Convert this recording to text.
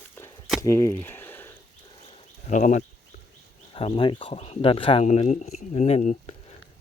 โอเค เราก็มา ทำให้ด้านข้างมันนั้นแน่น